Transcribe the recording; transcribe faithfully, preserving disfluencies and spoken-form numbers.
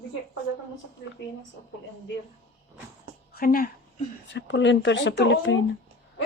Bigay pagdating mo sa Pilipinas o Pull and Bear. Okay na. Sa Pull and Bear sa Ito, oh. Pilipinas.